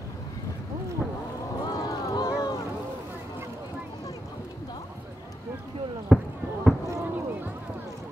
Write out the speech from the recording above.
높이 올라가.